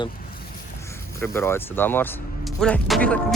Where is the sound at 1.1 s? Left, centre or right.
Centre.